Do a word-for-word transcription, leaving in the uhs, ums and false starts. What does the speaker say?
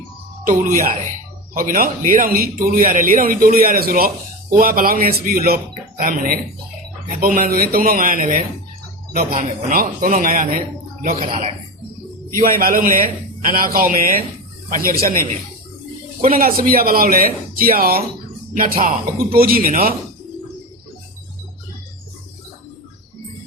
တိုးလို့ရတယ်ဟုတ်ပြီနော်လေးထောင်ထိတိုးလို့ရတယ်လေးထောင်ထိတိုးလို့ရတယ်ဆိုတော့ကိုကဘယ်လောက်နဲ့ speed ကို lock ဖမ်းမလဲပုံမှန်ဆိုရင်သုံးထောင့်ငါးရာနဲ့ပဲ lock ဖမ်းမယ်ပေါ့နော်သုံးထောင့်ငါးရာနဲ့ lock ခတ်ထားလိုက်မယ်ပြီးသွားရင်ဘာလုပ်မလဲenter ခေါက်မယ်ဘာညတစ်ချက်နှိပ်မယ်ခုနက speed ကဘယ်လောက်လဲကြည့်အောင်နှစ်ထောင်အခုတိုးကြည့်မယ်နော်။